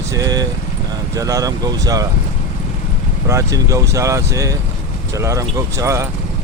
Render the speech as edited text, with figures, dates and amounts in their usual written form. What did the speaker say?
છે જલારામ ગૌશાળા, પ્રાચીન ગૌશાળા છે જલારામ ગૌશાળા.